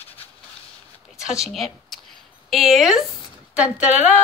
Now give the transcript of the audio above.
by touching it, is dun, dun, dun,